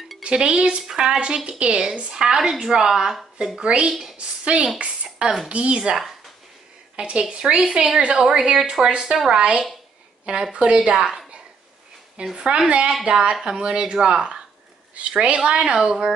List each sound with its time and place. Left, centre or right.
0.2 s a woman's voice: centre
3.5 s a woman's voice: right
4.7 s a sound: right
5.5 s a woman's voice: right
7.0 s a woman's voice: right
9.4 s a woman's voice: right
11.0 s a woman's voice: centre
12.4 s a woman's voice: centre